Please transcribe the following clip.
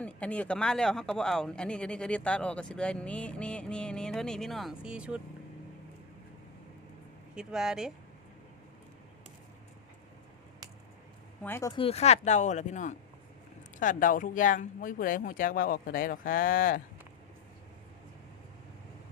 อันนี้ก็มาแล้ว เฮาก็บ่เอา อันนี้ก็ได้ตัดออกก็สิเหลือนี่ นี่ นี่ นี่ เท่านี้พี่น้อง สี่ชุด คิดว่าเด้ หวยก็คือคาดเดาแหละพี่น้อง คาดเดาทุกอย่าง บ่มีผู้ใดฮู้จักว่าออกตัวใดหรอกค่ะ